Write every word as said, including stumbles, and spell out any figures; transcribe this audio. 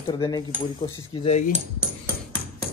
उत्तर देने की पूरी कोशिश की जाएगी।